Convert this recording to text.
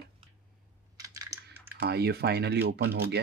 हाँ, ये finally open हो गया।